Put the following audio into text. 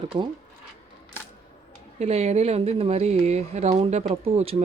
இருக்கும். இதில் இடையில வந்து இந்த மாதிரி ரவுண்டாக அப்புறம் பூ வச்ச மாதிரி.